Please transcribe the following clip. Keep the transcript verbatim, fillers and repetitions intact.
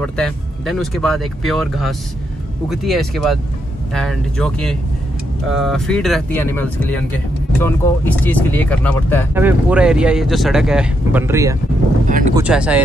पड़ता है। Then उसके बाद एक प्योर घास उगती है इसके बाद, एंड जो कि फीड रहती है एनिमल्स के लिए उनके, तो उनको इस चीज़ के लिए करना पड़ता है। अभी पूरा एरिया ये जो सड़क है बन रही है एंड कुछ ऐसा।